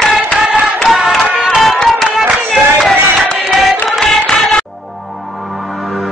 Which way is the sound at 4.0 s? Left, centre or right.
Centre.